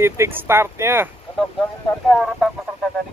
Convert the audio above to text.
Titik startnya. Untuk jalur satu urutan peserta tadi.